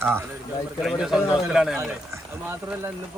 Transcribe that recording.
സന്തോഷത്തിലാണ് ഞങ്ങൾ. മാത്രമല്ല, ഇന്നിപ്പോ.